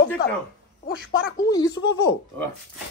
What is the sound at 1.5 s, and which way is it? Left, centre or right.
Speech, centre.